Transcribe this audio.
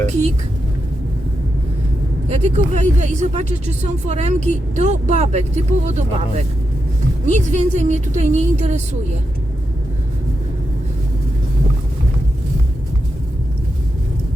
Kik. Ja tylko wejdę i zobaczę, czy są foremki do babek, typowo do babek. Nic więcej mnie tutaj nie interesuje.